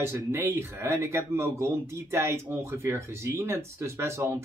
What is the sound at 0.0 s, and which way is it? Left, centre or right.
Speech, right.